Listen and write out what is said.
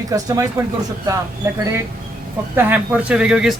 Customise पण करू शकता. आपल्याकडे फक्त हॅम्परचे वेगवेगळे.